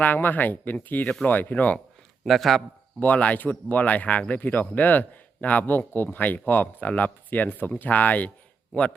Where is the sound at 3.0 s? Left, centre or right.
Left.